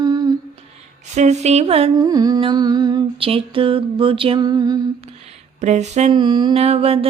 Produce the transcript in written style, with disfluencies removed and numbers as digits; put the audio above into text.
శశివర్ణం చతుర్భుజం ప్రసన్నవదనం.